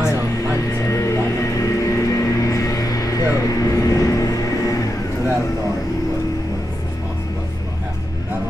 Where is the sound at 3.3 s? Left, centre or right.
Left.